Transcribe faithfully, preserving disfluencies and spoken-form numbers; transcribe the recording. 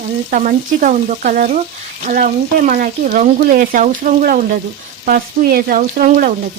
ఎంత మంచిగా ఉందో కలరు. అలా ఉంటే మనకి రంగులు వేసే అవసరం కూడా ఉండదు, పసుపు వేసే అవసరం కూడా ఉండదు.